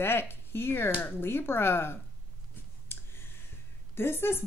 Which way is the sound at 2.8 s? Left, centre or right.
Left.